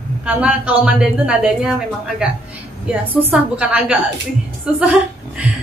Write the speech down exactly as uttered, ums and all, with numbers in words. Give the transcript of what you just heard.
Karena kalau Mandarin itu nadanya memang agak ya susah, bukan agak sih, susah.